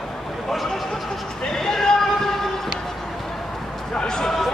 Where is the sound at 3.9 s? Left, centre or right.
Left.